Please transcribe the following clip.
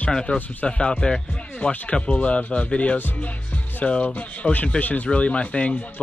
Trying to throw some stuff out there. Watched a couple of videos. So ocean fishing is really my thing.